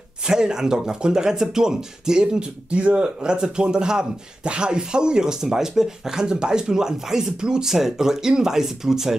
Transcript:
Zellen andocken, aufgrund der Rezeptoren, die eben diese Rezeptoren dann haben. Der HIV-Virus zum Beispiel, der kann zum Beispiel nur an weiße Blutzellen oder in weiße Blutzellen.